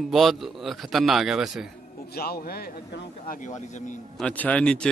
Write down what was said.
बहुत खतरनाक है वैसे। उपजाऊ है गांव के आगे वाली जमीन। अच्छा है नीचे।